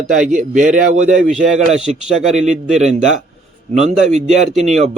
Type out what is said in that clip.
ಹೊರತಾಗಿ ಬೇರ್ಯಾವುದೇ ವಿಷಯಗಳ ಶಿಕ್ಷಕರಿಲ್ಲದ್ದರಿಂದ ನೊಂದ ವಿದ್ಯಾರ್ಥಿನಿಯೊಬ್ಬ.